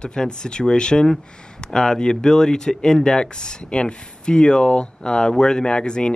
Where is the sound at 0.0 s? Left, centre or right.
Centre.